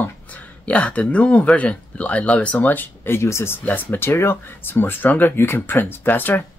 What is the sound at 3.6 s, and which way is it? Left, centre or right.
Speech, left.